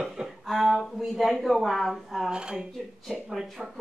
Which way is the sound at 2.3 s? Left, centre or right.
Centre.